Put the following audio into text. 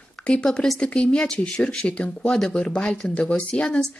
Kai paprasti kaimiečiai šiurkščiai tinkuodavo ir baltindavo sienas,